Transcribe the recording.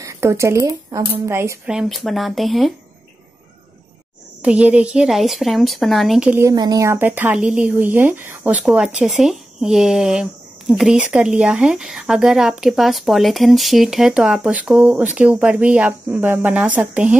तो चलिए अब हम राइस फ्रेम्स बनाते हैं। तो ये देखिए, राइस फ्रेम्स बनाने के लिए मैंने यहाँ पे थाली ली हुई है, उसको अच्छे से ये ग्रीस कर लिया है। अगर आपके पास पॉलीथीन शीट है तो आप उसको उसके ऊपर भी आप बना सकते हैं।